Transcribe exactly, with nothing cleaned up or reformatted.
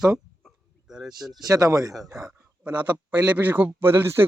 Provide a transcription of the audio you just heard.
दरायचं शेतामध्ये. हा. पण आता पहिल्यापेक्षा खूप बदल दिसतोय.